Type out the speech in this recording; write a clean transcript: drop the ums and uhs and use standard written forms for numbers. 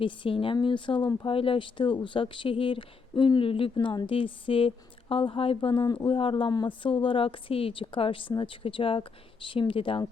Ve Sinem Ünsal'ın paylaştığı Uzak Şehir, ünlü Lübnan dizisi Al Hayba'nın uyarlanması olarak seyirci karşısına çıkacak. Şimdiden.